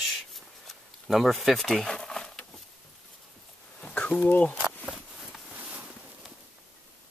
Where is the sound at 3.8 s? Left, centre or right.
Left.